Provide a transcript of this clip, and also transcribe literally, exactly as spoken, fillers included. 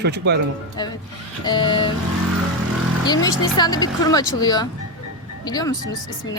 Çocuk Bayramı. Evet. Ee, yirmi üç Nisan'da bir kurum açılıyor. Biliyor musunuz ismini?